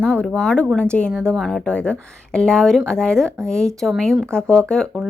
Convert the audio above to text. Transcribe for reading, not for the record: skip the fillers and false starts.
ഒരുപാട് ഗുണം ചെയ്യുന്നതുമാണ് കേട്ടോ ഇത്. എല്ലാവരും, അതായത് ഈ ചുമയും കഫമൊക്കെ ഉള്ള.